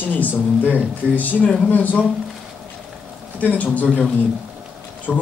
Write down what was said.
씬이 있었는데 그 씬을 하면서 그때는 정석이 형이 조금.